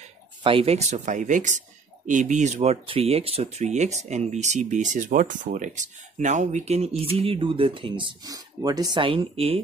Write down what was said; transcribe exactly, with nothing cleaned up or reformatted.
five x, so five x. A B is what? three x, so three x, and B C base is what? four x. Now we can easily do the things. What is sine A?